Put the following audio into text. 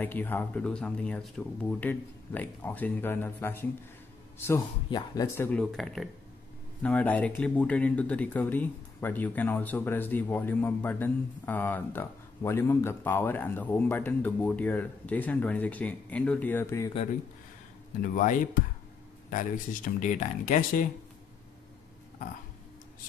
Like you have to do something else to boot it, like Oxygen kernel flashing. So yeah, let's take a look at it. Now I directly booted into the recovery, but you can also press the volume up button, the volume up, the power and the home button to boot your Jason 2016 into TWRP recovery. Then wipe Dalvik system data and cache.